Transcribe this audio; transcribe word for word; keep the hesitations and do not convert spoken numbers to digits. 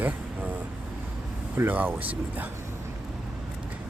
어, 흘러가고 있습니다.